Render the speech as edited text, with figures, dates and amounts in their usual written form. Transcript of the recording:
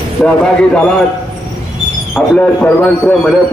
सहभागी झालात. आपल्या सर्वांचं मन.